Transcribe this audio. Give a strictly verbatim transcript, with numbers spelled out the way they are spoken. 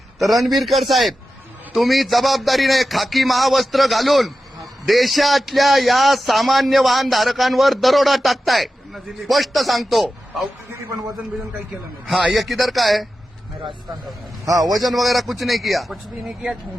तर रणबीरकर साहेब, तुम्ही जबाबदारीने खाकी महावस्त्र घालून देशातल्या या सामान्य वाहनधारकांवर दरोडा टाकताय, स्पष्ट सांगतो. पावती दिली पण वजन बिजन काही केलं नाही. हा, ये किधर का है? मैं राजस्थान का हूँ. हाँ, वजन वगैरह कुछ नहीं किया? कुछ भी नहीं किया.